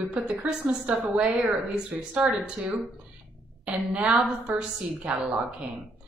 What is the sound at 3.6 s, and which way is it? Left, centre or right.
A woman's voice, centre.